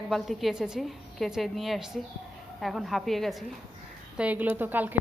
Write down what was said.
এক বালতি কেচেছি, কেচে নিয়ে এসেছি, এখন হাঁপিয়ে গেছি। তো এগুলো তো কালকে।